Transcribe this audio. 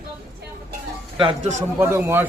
রাজ্য সম্পাদক।